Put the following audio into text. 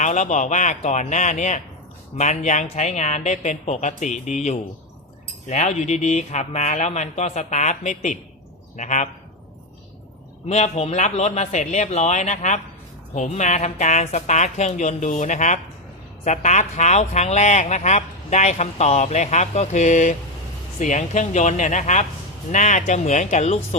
แล้วบอกว่าก่อนหน้านี้ มันยังใช้งานได้เป็นปกติดีอยู่ แล้วอยู่ดีๆขับมาแล้วมันก็สตาร์ทไม่ติดนะครับ เมื่อผมรับรถมาเสร็จเรียบร้อยนะครับ ผมมาทำการสตาร์ทเครื่องยนต์ดูนะครับ สตาร์ทเท้าครั้งแรกนะครับ ได้คำตอบเลยครับก็คือ เสียงเครื่องยนต์เนี่ยนะครับ น่าจะเหมือนกับลูกสูบ